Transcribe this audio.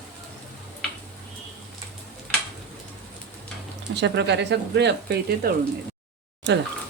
अशा प्रकारे सगळे अप्पे इथे तळून घेतले. चला.